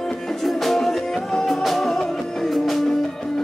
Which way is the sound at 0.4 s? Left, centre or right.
Centre.